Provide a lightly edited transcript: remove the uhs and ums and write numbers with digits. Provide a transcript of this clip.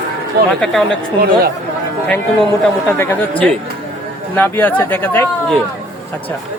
মাথাটা অনেক সুন্দর, ঠ্যাংটুংও মোটা মোটা দেখা যাচ্ছে, নাভি আছে দেখা যায়। জি। আচ্ছা।